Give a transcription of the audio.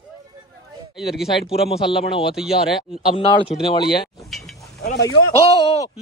इधर की साइड पूरा मसाला बना हुआ तैयार है, अब नाल छूटने वाली है। अरे भाइयों। ओ।